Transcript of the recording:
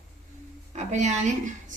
അപ്പം ഞാൻ